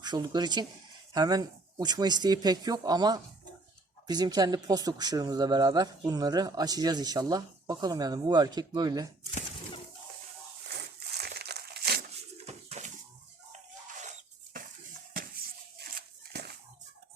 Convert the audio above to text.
Kuş oldukları için hemen uçma isteği pek yok ama bizim kendi posta kuşlarımızla beraber bunları açacağız inşallah. Bakalım yani bu erkek böyle.